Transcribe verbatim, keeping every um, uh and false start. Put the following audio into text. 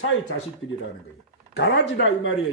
자식들이라는 거예요. 가라지다 이 말이에요.